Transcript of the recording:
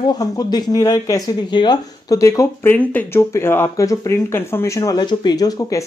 वो हमको दिख नहीं रहा है, कैसे दिखेगा? तो देखो प्रिंट जो आपका जो प्रिंट कंफर्मेशन वाला जो पेज है उसको कैसे।